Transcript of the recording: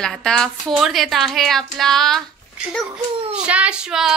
आता फोर्थ येत आहे आपला शाश्वत.